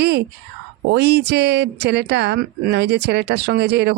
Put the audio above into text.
ওই যে ছেলেটা, ওই যে ছেলেটার সঙ্গে যে এরকম।